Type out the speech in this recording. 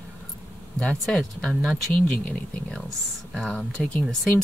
That's it. I'm not changing anything else. I'm taking the same